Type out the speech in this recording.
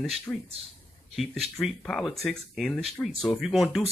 The streets. Keep the street politics in the streets. So if you're going to do